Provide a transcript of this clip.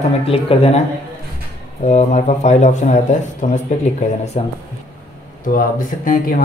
हमें क्लिक कर देना है। हमारे पास फाइल ऑप्शन आ जाता है, तो हमें इस पर क्लिक कर देना है। तो आप देख सकते हैं कि।